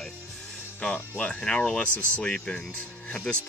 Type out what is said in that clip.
Got an hour less of sleep, and at this